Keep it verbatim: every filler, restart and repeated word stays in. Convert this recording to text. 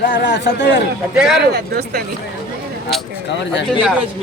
సత్య గారు. కవర్.